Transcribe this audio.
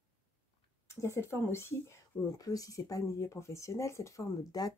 Il y a cette forme aussi où on peut, si ce n'est pas le milieu professionnel, cette forme